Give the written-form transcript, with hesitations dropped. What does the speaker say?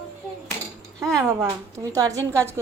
হ্যাঁ বাবা, তুমি তো আর্জেন্ট কাজ।